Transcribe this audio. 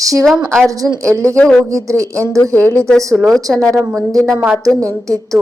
ಶಿವಂ, ಅರ್ಜುನ್ ಎಲ್ಲಿಗೆ ಹೋಗಿದ್ರಿ ಎಂದು ಹೇಳಿದ ಸುಲೋಚನರ ಮುಂದಿನ ಮಾತು ನಿಂತಿತ್ತು.